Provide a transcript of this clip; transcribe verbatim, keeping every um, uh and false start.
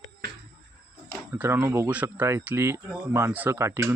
मित्रांनो, बघू शकता, इथली माणसं काठी घेऊन.